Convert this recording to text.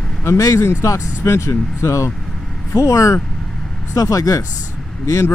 Amazing stock suspension. So for stuff like this, the